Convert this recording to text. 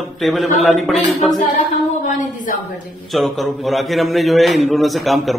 Table वेबल लानी पड़ेगी ऊपर से। सारा हम वो वहाँ इंतजाम कर देंगे। चलो करो। और आखिर हमने जो है इन दोनों से काम करवा।